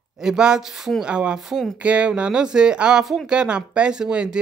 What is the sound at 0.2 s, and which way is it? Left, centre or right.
Speech, centre.